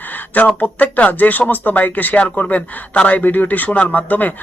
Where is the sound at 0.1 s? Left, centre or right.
Left.